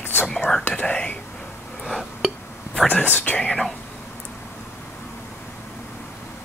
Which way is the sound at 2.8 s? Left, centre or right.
Left.